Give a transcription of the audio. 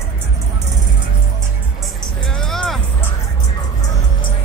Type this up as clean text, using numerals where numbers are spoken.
Yeah.